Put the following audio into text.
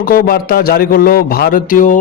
বার্তা জারি করল ভারতীয়।